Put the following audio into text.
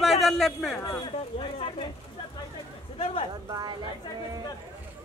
भाई इधर लेफ्ट में। हाँ। सिद्धार्थ भाई लेफ्ट में।